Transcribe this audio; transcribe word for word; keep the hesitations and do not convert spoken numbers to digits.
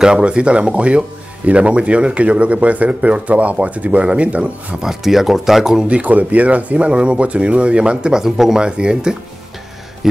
Que la pobrecita la hemos cogido y la hemos metido en el que yo creo que puede ser el peor trabajo para este tipo de herramientas, ¿no? A partir de cortar con un disco de piedra encima, no le hemos puesto ni uno de diamante para hacer un poco más exigente. Y